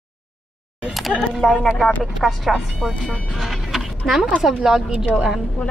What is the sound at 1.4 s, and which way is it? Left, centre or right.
Speech, centre.